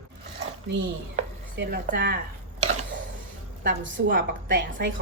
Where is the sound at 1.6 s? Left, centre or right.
Right.